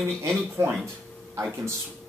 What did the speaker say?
Any point, I can